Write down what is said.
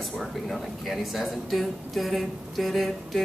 Work, but you know, like Candy says, and do, do, do, do, do, do.